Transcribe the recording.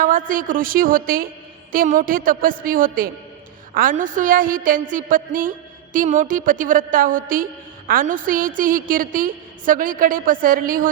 नावाचे एक ऋषी होते. ते मोठे तपस्वी होते. अनुसुया ही त्यांची पत्नी, ती मोठी पतिव्रता होती. अनुसुयेची ही कीर्ती सगळीकडे पसरली होती.